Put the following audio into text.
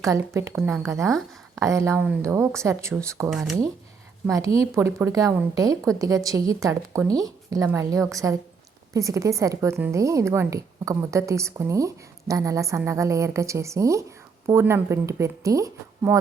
కలిపి పెట్టుకున్నాం కదా, అది ఎలా ఉందో ఒకసారి చూసుకోవాలి. మరీ పొడి పొడిగా ఉంటే కొద్దిగా చెయ్యి తడుపుకొని ఇలా మళ్ళీ ఒకసారి పిసికితే సరిపోతుంది. ఇదిగోండి, ఒక ముద్ద తీసుకుని దాన్ని అలా సన్నగా లేయర్గా చేసి పూర్ణం పిండి పెట్టి మూత.